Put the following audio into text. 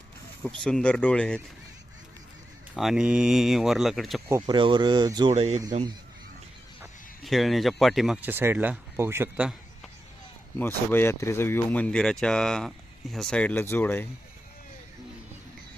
खूप सुंदर डोळे आहेत आणि वरलाकडच्या कोपऱ्यावर जोड आहे एकदम. खेळण्याच्या पाठीमागच्या साईडला पाहू शकता म्हसोबा यात्रेचा व्ह्यू. मंदिराच्या ह्या साईडला जोड आहे.